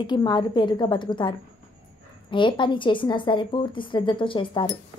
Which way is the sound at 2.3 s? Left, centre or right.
Centre.